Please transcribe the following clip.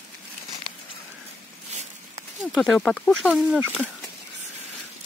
Ну, кто-то его подкушал немножко.